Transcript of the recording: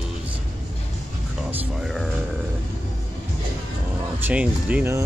Crossfire. Change Dina.